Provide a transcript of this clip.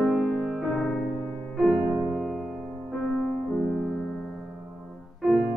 (no speech)